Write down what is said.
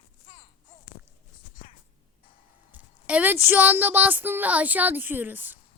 Evet, şu anda bastım ve aşağı düşüyoruz.